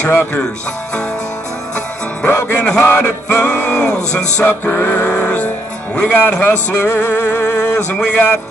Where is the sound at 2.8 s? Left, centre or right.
Left.